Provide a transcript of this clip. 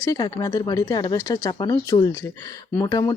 কাকিমাদের বাড়িতে অ্যাডভেস্টার চাপানো চলছে মোটামুটি।